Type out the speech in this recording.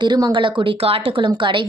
திருமங்கலக்குடி காட்டுக்குளம் கடை